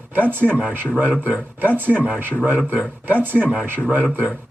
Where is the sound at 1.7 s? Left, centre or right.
Right.